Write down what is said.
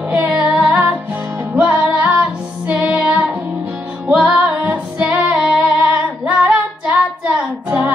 Yeah, and what I said, la da da da da.